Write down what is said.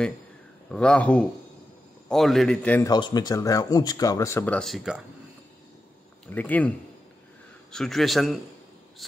Rahu already 10th house में चल रहा है, ऊंच का, वृषभ राशि का। लेकिन सिचुएशन।